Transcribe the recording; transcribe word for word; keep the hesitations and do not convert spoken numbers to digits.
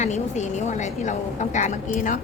นิ้วสี่นิ้วอะไรที่เราต้องการเมื่อกี้เนาะ